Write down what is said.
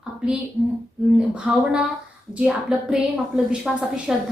आपली भावना, जे आपलं प्रेम, आपलं विश्वास, आपली श्रद्धा.